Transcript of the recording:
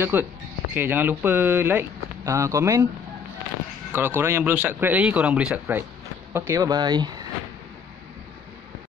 Kot. Okay, jangan lupa like, komen. Kalau korang yang belum subscribe lagi, korang boleh subscribe. Okay, bye-bye.